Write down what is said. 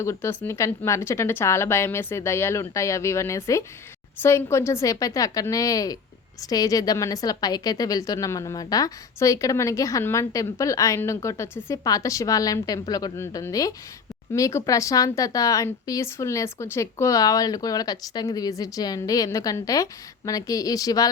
గుర్తొస్తుంది. కానీ మర్రి చెట్టు అంటే చాలా భయం వేసేది, దయ్యాలు ఉంటాయి అవి ఇవి అనేసి. సో ఇంకొంచెం సేపు అయితే అక్కడనే స్టే చేద్దాం అనేసి అలా పైకి అయితే వెళ్తున్నాం అనమాట. సో ఇక్కడ మనకి హనుమాన్ టెంపుల్ అండ్ ఇంకోటి వచ్చేసి పాత శివాలయం టెంపుల్ ఒకటి ఉంటుంది. మీకు ప్రశాంతత అండ్ పీస్ఫుల్నెస్ కొంచెం ఎక్కువ కావాలనుకునే వాళ్ళు ఖచ్చితంగా ఇది విజిట్ చేయండి. ఎందుకంటే మనకి ఈ శివాలయం.